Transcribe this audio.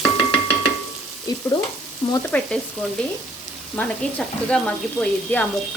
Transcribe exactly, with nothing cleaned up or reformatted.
ఇప్పుడు మూత పెట్టేసుకోండి. మనకి చక్కగా మగ్గిపోయిద్ది ఆ ముక్క.